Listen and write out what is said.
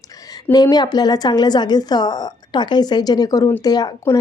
नेहमी आपल्याला चांगल्या जागेत टाकायचं आहे, जेणेकरून ते कोणा.